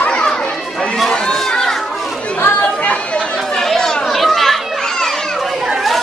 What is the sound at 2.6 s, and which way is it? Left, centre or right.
Chatter, left.